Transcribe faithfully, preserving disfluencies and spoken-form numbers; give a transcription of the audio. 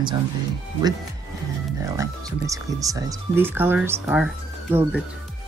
On the width and the length, so basically the size. These colors are a little bit